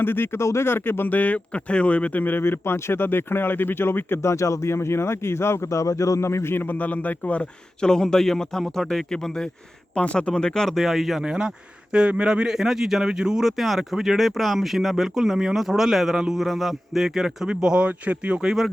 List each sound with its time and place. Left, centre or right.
0.0 s speech: left
1.1 s speech: left
2.4 s speech: left
4.7 s speech: left
6.6 s speech: left
7.8 s speech: centre
9.9 s speech: left
10.7 s speech: centre
11.2 s speech: centre
13.6 s speech: centre; by 17.8 s right
17.8 s speech: right
18.3 s speech: centre